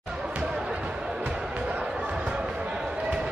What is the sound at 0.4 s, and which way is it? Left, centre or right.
Music, centre.